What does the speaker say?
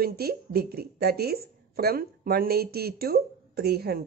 Degree, that is from 180 to 300.